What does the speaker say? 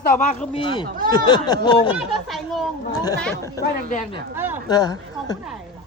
ต่อมาคือมี งง ก็ใส่งงงงไหม ป้ายแดงๆเนี่ย เออ เออ ของผู้ไหน